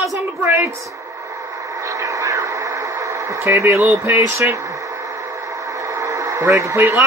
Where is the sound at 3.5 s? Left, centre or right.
Right.